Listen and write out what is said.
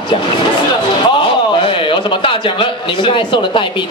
奖。是的。好，哎，有什么大奖了？你们刚才送的代币。